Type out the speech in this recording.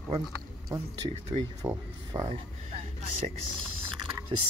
1, 1, 2, 3, 4, 5, 6. So